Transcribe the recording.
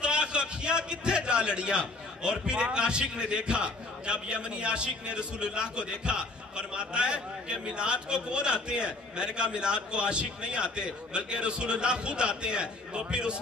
अखियां कित्थे जा लड़ियां। और फिर एक आशिक ने देखा, जब यमनी आशिक ने रसूलुल्लाह को देखा, फरमाता है कि मिलाद को कौन आते हैं? मैंने कहा मिलाद को आशिक नहीं आते बल्कि रसूलुल्लाह खुद आते हैं। तो फिर उस